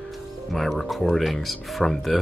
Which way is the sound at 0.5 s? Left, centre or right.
Centre.